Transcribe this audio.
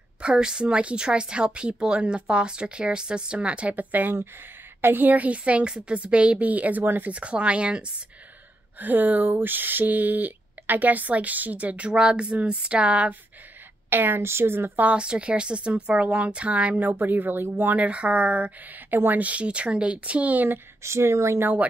person. Like, he tries to help people in the foster care system, that type of thing. And here he thinks that this baby is one of his clients who she, I guess, like, she did drugs and stuff, and she was in the foster care system for a long time. Nobody really wanted her. And when she turned 18, she didn't really know what